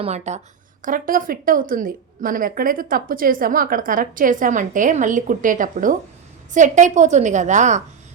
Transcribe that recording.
అనమాట. కరెక్ట్గా ఫిట్ అవుతుంది. మనం ఎక్కడైతే తప్పు చేసామో అక్కడ కరెక్ట్ చేసామంటే మళ్ళీ కుట్టేటప్పుడు సెట్ అయిపోతుంది కదా.